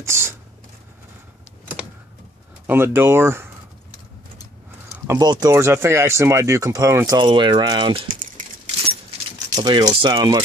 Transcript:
On the door. On both doors. I think I actually might do components all the way around. I think it'll sound much